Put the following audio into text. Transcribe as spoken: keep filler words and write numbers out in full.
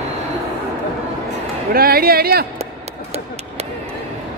Good idea, idea.